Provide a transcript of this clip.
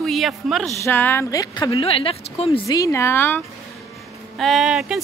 شوية في مرجان، غير قبلوا على أختكم زينة. كان.